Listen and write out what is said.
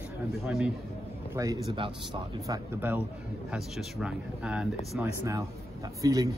And behind me, play is about to start. In fact, the bell has just rang, and it's nice now, that feeling.